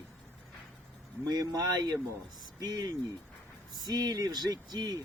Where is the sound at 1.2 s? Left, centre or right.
Right.